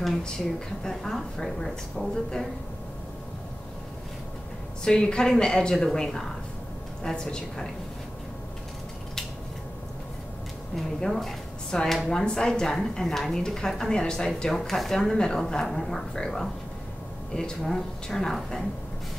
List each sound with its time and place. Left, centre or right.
0.8 s a woman's voice: centre
4.8 s a woman's voice: centre
10.8 s a woman's voice: centre
12.3 s a woman's voice: centre